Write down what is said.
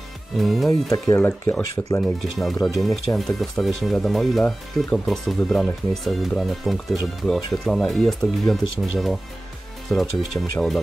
No i takie lekkie oświetlenie gdzieś na ogrodzie. Nie chciałem tego wstawiać nie wiadomo ile, tylko po prostu w wybranych miejscach, wybrane punkty, żeby były oświetlone. I jest to gigantyczne drzewo, które oczywiście musiało